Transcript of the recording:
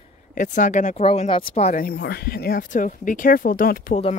It's not gonna grow in that spot anymore. And you have to be careful, don't pull them.